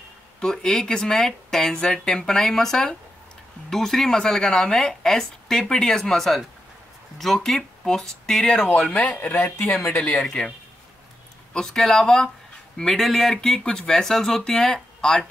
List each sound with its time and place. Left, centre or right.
0.4 s a woman's voice: centre
8.9 s speech: left
11.5 s a woman's voice: centre